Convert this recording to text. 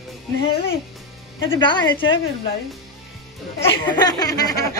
နဟဲလံ, ဟဲတဘျီလၢဟဲဆၢဖဲတဘျီ.